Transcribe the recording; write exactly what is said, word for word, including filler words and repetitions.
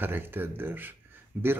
Karakterdir. Bir